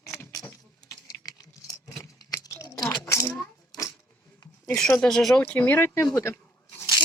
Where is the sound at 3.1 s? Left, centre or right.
Left.